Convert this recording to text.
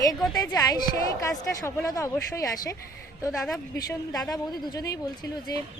এগোতে যায় সেই কাজটা সফলতা অবশ্যই আসে। তো দাদা বৌদি দুজনেই বলছিল যে।